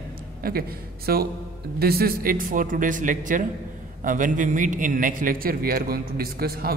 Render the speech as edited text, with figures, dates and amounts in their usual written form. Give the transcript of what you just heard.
Okay, so this is it for today's lecture. When we meet in next lecture, we are going to discuss how